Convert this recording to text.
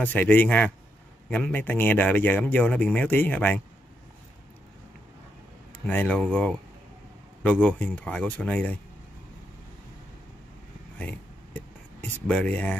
Xài riêng ha. Gắm mấy tai nghe đời bây giờ gắm vô nó bị méo tiếng các bạn. Này logo huyền thoại của Sony đây. Đây, Xperia.